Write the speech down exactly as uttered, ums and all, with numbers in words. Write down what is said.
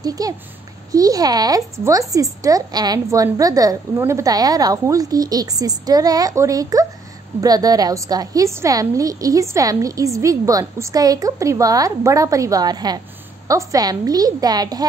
ठीक है। He has one sister and one brother. उन्होंने बताया राहुल की एक सिस्टर है और एक ब्रदर है उसका। His family his family is big one. उसका एक परिवार, बड़ा परिवार है। A family that.